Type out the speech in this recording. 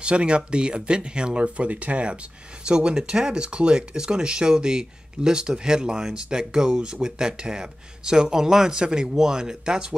Setting up the event handler for the tabs. So when the tab is clicked, it's going to show the list of headlines that goes with that tab. So on line 71, that's what